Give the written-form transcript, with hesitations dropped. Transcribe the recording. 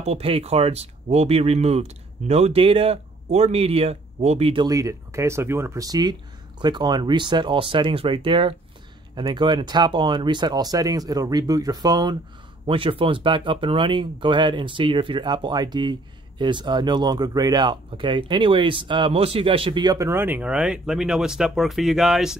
Apple Pay cards will be removed. No data or media will be deleted. Okay, so if you want to proceed, click on Reset All Settings right there, and then go ahead and tap on Reset All Settings. It'll reboot your phone. Once your phone's back up and running, go ahead and see if your Apple ID is no longer grayed out, okay? Anyways, most of you guys should be up and running, all right? Let me know what step worked for you guys.